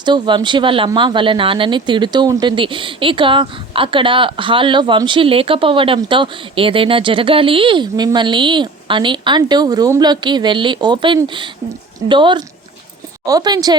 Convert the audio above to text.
వంశీ వాళ్ళ అమ్మ వాళ్ళ నాన్నని తిడుతూ ఉంటుంది. ఇక అక్కడ హాల్లో వంశీ లేకపోవడంతో ఏదైనా జరగాలి మిమ్మల్ని అని అంటూ రూమ్లోకి వెళ్ళి డోర్ ఓపెన్.